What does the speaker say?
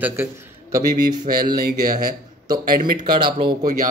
तक कभी भी फेल नहीं गया है। तो एडमिट कार्ड आप लोगों को यहाँ।